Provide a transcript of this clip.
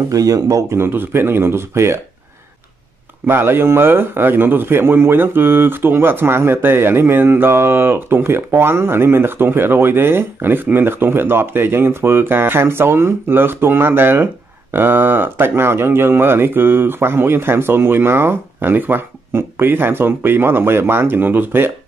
គឺយើងបូកចំនួនទសភាគនិងចំនួនទសភាគ។ បាទឥឡូវយើងមើលចំនួនទសភាគមួយមួយហ្នឹងគឺខ្ទង់វាអត់ស្មើគ្នាទេអានេះមានដល់ខ្ទង់ភាគពាន់អានេះមានតែខ្ទង់ភាគរយទេអានេះមានតែខ្ទង់ភាគ10ទេអញ្ចឹងយើងធ្វើការថែម0លើខ្ទង់ណាដែលតិចមកអញ្ចឹងយើងមើលអានេះគឺខ្វះ1យើងថែម0 1មកអានេះខ្វះ2ថែម0 2មកដើម្បីឲ្យបានចំនួនទសភាគ។